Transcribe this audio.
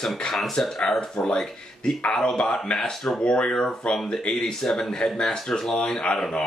Some concept art for like the Autobot Master Warrior from the 87 Headmasters line. I don't know.